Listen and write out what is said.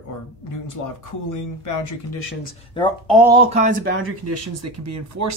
Or Newton's law of cooling boundary conditions. There are all kinds of boundary conditions that can be enforced.